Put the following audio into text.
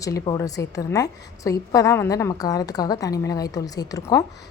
Chilli powder சேர்த்துருந்தேன். So இப்போ தான் வந்து நம்ம காரத்துக்காக தனி மிளகாய் தூள் சேர்த்துருக்கோம்.